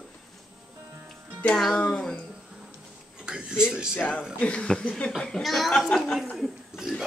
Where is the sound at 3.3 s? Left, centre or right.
Centre.